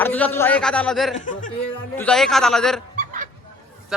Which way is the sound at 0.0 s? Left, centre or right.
Centre.